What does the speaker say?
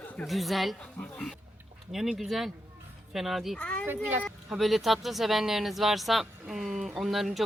Güzel. Yani güzel. Fena değil. Ha, böyle tatlı sevenleriniz varsa onların çok